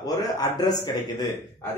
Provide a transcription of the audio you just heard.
ஒரு அட்ரஸ் கிடைக்குது. அது.